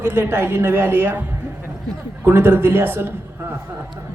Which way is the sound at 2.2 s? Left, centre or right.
Right.